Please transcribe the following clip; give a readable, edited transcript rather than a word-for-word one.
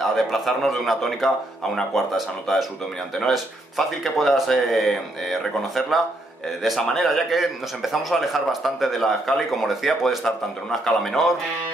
A desplazarnos de una tónica a una cuarta, esa nota de subdominante, ¿no? Es fácil que puedas reconocerla de esa manera, ya que nos empezamos a alejar bastante de la escala y, como decía, puede estar tanto en una escala menor